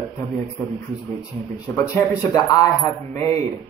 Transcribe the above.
WXW Cruiserweight Championship, a championship that I have made.